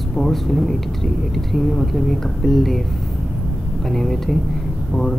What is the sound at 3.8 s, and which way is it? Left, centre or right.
Speech, centre.